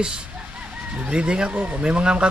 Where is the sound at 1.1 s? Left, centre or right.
Right.